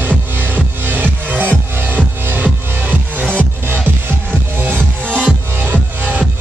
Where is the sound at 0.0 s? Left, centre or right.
Right.